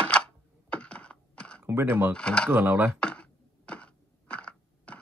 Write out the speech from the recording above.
Không biết để mở cánh cửa nào đây.